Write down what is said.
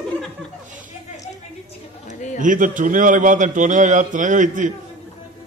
ये तो टूने वाली बात है, टोने वाली बात तो नहीं हुई थी।